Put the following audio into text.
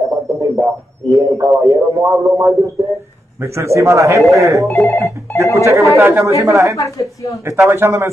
Falta humildad. Y el caballero no habló mal de usted. Me echó encima a la gente. Yo escuché que me estaba echando encima a la gente. Percepción. Estaba echándome.